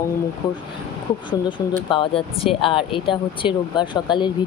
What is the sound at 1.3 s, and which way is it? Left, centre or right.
Speech, centre.